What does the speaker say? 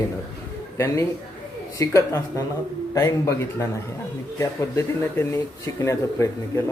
त्यांनी शिकत असताना टाईम बघितला नाही आणि त्या पद्धतीने त्यांनी शिकण्याचा प्रयत्न केला.